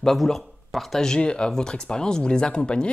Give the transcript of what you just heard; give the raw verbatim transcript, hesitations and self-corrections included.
bah, vous leur partagez euh, votre expérience, vous les accompagnez.